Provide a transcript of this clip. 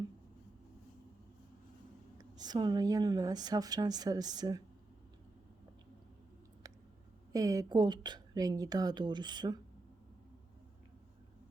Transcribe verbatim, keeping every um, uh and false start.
Sonra yanına safran sarısı, e, gold rengi daha doğrusu.